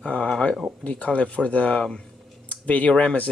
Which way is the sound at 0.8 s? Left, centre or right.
Left.